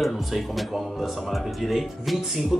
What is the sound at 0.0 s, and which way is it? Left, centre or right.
Speech, centre.